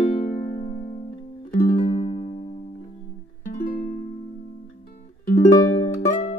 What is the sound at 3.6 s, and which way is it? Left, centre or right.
Music, left.